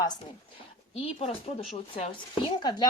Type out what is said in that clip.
Класний. І по розпродажу це ось пінка для.